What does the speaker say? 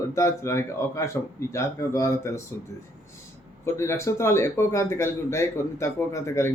నిర్ధారించడానికి అవకాశం ఈ జాతకం ద్వారా తెలుస్తుంది. కొన్ని నక్షత్రాలు ఎక్కువ కాంతి కలిగి ఉంటాయి, కొన్ని తక్కువ కాంతి కలిగి.